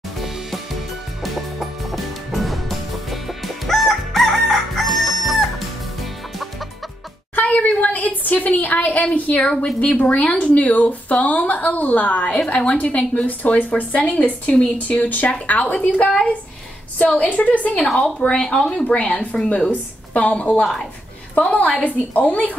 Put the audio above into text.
Hi everyone, it's Tiffany. I am here with the brand new Foam Alive. I want to thank Moose Toys for sending this to me to check out with you guys. So introducing an all new brand from Moose, Foam Alive. Foam Alive is the only